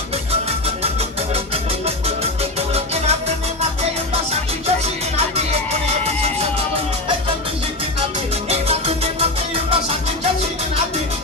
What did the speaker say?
İnadını inatlayın da sanki keçi inadı. Bu ne biçim sevdalık, herkes bizi dinledi. İnadını inatlayın da sanki keçi inadı.